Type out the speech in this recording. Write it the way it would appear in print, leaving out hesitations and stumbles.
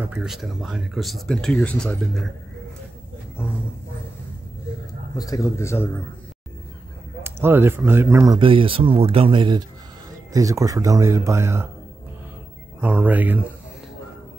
Up here standing behind it. Of course, it's been 2 years since I've been there. Let's take a look at this other room. A lot of different memorabilia. Some were donated. These, of course, were donated by Ronald Reagan.